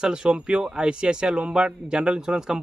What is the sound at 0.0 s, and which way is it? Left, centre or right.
Speech, right.